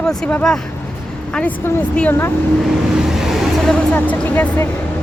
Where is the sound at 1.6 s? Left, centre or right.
Left.